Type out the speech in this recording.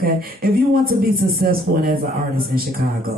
Okay, if you want to be successful and as an artist in Chicago,